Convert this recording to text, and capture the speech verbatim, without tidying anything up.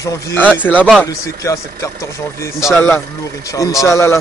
Janvier. Ah, c'est là-bas. Le C K, c'est le quatorze janvier. Inch'Allah. Lourd, Inch'Allah. Inch'Allah, la.